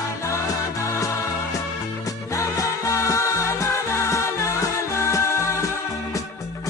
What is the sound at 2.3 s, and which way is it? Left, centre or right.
Music, left.